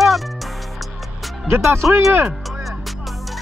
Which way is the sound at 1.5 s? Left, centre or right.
Right.